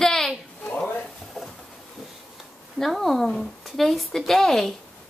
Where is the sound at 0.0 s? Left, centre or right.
Centre.